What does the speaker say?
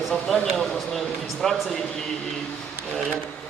Завдання обласної адміністрації і як.